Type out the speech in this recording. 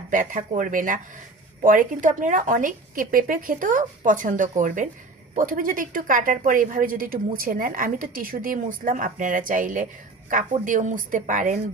ব্যথা করবে না। পরে কিন্তু আপনারা অনেক পেঁপে খেতেও পছন্দ করবেন। প্রথমে যদি একটু কাটার পর এভাবে যদি একটু মুছে নেন, আমি তো টিস্যু দিয়ে মুছলাম, আপনারা চাইলে কাপড় দিয়েও মুছতে পারেন।